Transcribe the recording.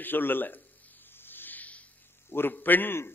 சொல்லல. ஒரு பெண்.